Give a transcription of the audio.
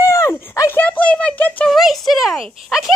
Man, I can't believe I get to race today. I can't.